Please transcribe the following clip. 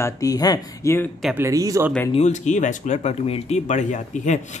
जाती है। ये कैपिलरीज और वेन्यूल्स की वैस्कुलर परमिएबिलिटी बढ़ जाती है।